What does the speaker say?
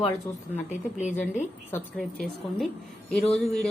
వాళ్ళు చూస్తున్నట్టయితే ప్లీజ్ అండి, సబ్స్క్రైబ్ చేసుకోండి. ఈరోజు వీడియో.